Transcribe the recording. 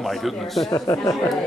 My goodness.